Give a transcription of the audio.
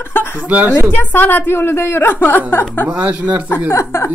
Sizlar Lekin san'at yo'lida yuraman. Mana shu narsaga.